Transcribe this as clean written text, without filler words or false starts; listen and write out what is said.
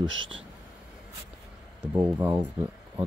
Just the ball valve, but I